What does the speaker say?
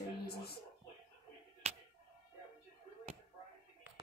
Yeezys.